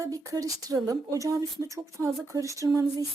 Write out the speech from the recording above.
Bir karıştıralım. Ocağın üstünde çok fazla karıştırmanızı